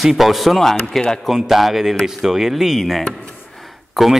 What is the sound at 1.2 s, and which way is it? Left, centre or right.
Speech, centre.